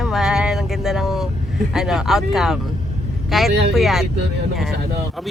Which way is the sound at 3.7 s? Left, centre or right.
Centre.